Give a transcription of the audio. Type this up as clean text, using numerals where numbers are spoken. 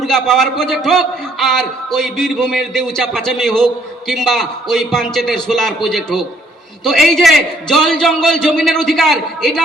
দুর্গা পাওয়ার project হোক, আর ওই বীরভূমের দেউচা পাচামি হোক, কিংবা ওই পাঞ্চেতের সোলার প্রজেক্ট হোক। তো এই যে জল জঙ্গল জমিনের অধিকার, এটা।